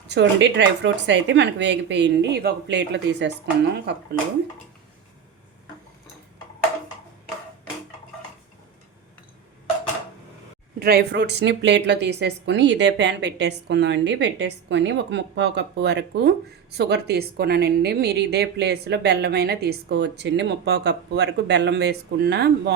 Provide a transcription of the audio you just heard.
చూడండి, dry fruits అయితే మనకు వేగిపోయింది. ఇవి ఒక ప్లేట్లో తీసేసుకుందాం కప్పులు. డ్రై ఫ్రూట్స్ని ప్లేట్లో తీసేసుకుని ఇదే ప్యాన్ పెట్టేసుకుందాం అండి. పెట్టేసుకొని ఒక 3/4 కప్పు వరకు షుగర్ తీసుకున్నానండి. మీరు ఇదే ప్లేస్లో బెల్లమైనా తీసుకోవచ్చండి. 3/4 కప్పు వరకు బెల్లం వేసుకున్న.